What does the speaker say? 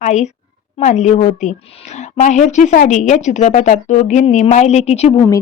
आई मानली होती. माहेरची साडी या चित्रपटात दोघींनी मायलेकीची भूमिका.